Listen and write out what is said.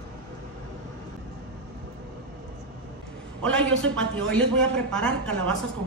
Hola, yo soy Pati. Hoy les voy a preparar calabazas con